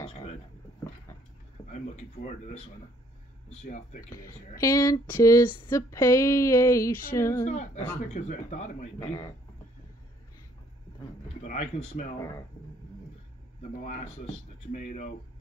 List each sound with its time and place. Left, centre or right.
0.0 s a sound: left
1.7 s speech: left
3.6 s speech: left
4.1 s a sound: centre
7.4 s speech: left
11.2 s speech: left
13.6 s speech: left